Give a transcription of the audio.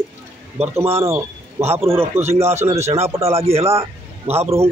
ବର୍ତ୍ତମାନ ମହାପ୍ରଭୁ ରତ୍ନ ସିଂହାସନରେ ସେନାପଟା ଲାଗି ହେଲା। ମହାପ୍ରଭୁଙ୍କ।